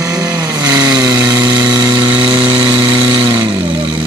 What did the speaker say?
(no speech)